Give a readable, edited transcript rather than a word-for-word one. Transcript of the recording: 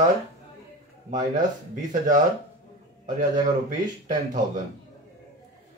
Minus 20,000 और ये आ जाएगा ₹10,000।